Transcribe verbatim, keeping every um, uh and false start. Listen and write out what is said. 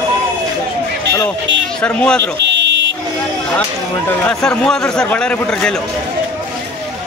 Hello sir, ಮೂವಾದರು ಹಾಂ sir, ಮೂವಾದರು sir, Ballari ಬಿಟ್ರು ಜೈಲು.